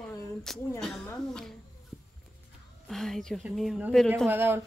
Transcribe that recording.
Empuña la mano. Ay, Dios mío. No, pero guardado.